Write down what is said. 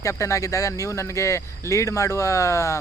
Captain ಆಗಿದ್ದಾಗ ನೀವು ನನಗೆ ಲೀಡ್ ಮಾಡುವ.